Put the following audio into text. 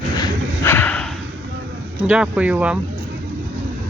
Дякую вам.